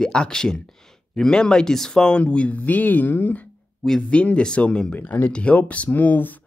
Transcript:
The action. Remember, it is found within the cell membrane and it helps move.